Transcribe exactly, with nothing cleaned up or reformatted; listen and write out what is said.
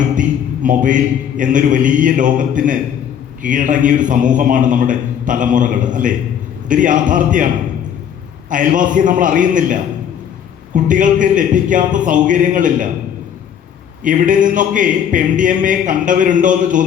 ബുദ്ധി, മൊബൈൽ എന്നൊരു വലിയ ലോകത്തിന് കീഴടങ്ങിയ ഒരു സമൂഹമാണ് നമ്മുടെ തലമുറകൾ, അല്ലേ? ഇതൊരു യാഥാർത്ഥ്യമാണ്. അയൽവാസിയെ നമ്മൾ അറിയുന്നില്ല. കുട്ടികൾക്ക് ലഭിക്കാത്ത സൗകര്യങ്ങളില്ല. എവിടെ നിന്നൊക്കെ ഇപ്പം M D M A കണ്ടവരുണ്ടോ എന്ന് ചോദിച്ചു.